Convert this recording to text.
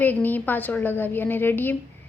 બેગની પાછળ લગાવી અને રેડિયમ.